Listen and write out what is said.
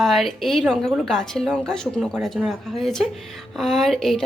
আর এই লঙ্কাগুলো গাছের লঙ্কা, শুকনো করার জন্য রাখা হয়েছে। আর এইটা।